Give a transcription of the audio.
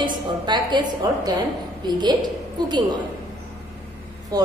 Or packets or can we get cooking oil. For